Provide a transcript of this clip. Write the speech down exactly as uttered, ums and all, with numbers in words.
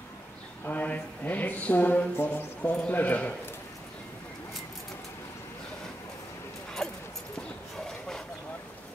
Ein Hengstfohlen von For Pleasure.